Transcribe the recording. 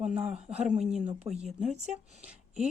Вона гармонійно поєднується. І